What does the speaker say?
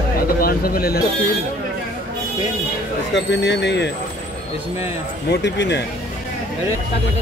तो 500 रुपये ले लें। पिन इसका पिन ये नहीं है, इसमें मोटी पिन है। अरे।